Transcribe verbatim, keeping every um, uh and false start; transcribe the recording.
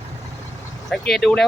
สังเกตดูแล้ว